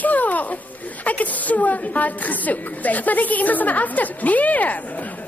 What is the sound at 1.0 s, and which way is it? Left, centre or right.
A woman's voice, left.